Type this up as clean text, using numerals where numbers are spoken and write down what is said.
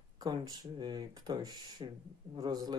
Kończy ktoś.